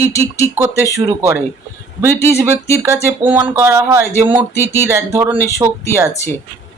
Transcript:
টিকটিক করতে শুরু করে। ব্রিটিশ ব্যক্তির কাছে প্রমাণ করা হয় যে মূর্তিটির এক ধরনের শক্তি আছে।